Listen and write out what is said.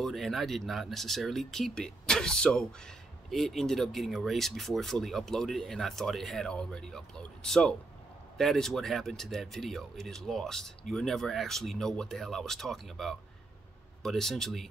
And I did not necessarily keep it. So it ended up getting erased before it fully uploaded, and I thought it had already uploaded. So that is what happened to that video. It is lost. You will never actually know what the hell I was talking about. But essentially,